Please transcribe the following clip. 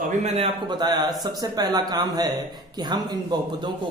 अभी मैंने आपको बताया सबसे पहला काम है कि हम इन बहुपदों को